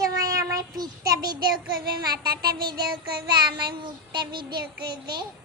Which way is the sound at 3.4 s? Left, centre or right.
Right.